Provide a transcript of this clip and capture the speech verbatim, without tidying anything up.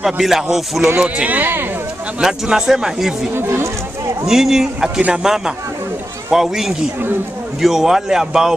Bila hofu lolote. Na tunasema hivi, nyinyi akina mama kwa wingi ndio wale ambao.